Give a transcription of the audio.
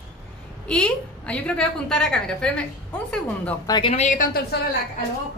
Y yo creo que voy a juntar acá, mira, espérenme un segundo, para que no me llegue tanto el sol a los ojos.